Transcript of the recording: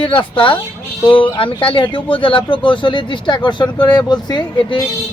রাস্তা। তো আমি কালিহাতী উপজেলা প্রকৌশলী দৃষ্টি আকর্ষণ করে বলছি, এটি।